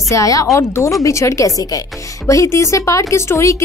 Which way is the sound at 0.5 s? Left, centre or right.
Left.